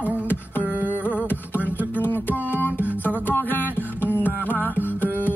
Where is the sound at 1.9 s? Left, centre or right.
Left.